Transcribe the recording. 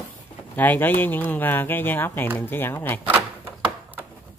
Đây, đối với những cái ốc này mình sẽ dặn ốc này.